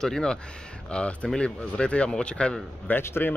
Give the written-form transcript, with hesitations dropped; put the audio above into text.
Torino. Ste imeli zaradi tega mogoče kaj več treme?